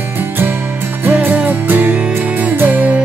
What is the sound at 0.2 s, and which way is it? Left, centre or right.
Music, right.